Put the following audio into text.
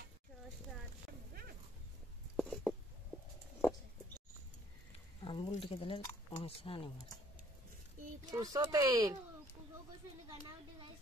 ଆମ୍ବୁଲ ଟିକେ ଦେଲେ ଅଇଁସା ନାଇଁ ମାରେ। ସୋରଷ ତେଲ୍।